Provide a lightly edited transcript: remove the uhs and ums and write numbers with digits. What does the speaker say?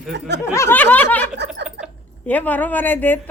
हे बरोबर आहे, देत.